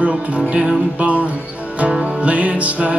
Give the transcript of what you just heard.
Broken down barns, landslide.